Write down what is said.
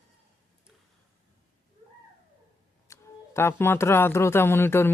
তাপমাত্রা, আর্দ্রতা মনিটর।